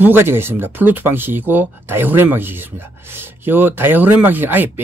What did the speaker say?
두 가지가 있습니다. 플루트 방식이고 다이어프램 방식이 있습니다. 이 다이어프램 방식은 아예